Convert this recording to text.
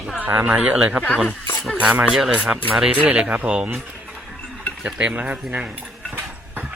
ลูกค้ามาเยอะเลยครับทุกคน ลูกค้ามาเยอะเลยครับ มาเรื่อยๆเลยครับผม จะเต็มแล้วครับที่นั่ง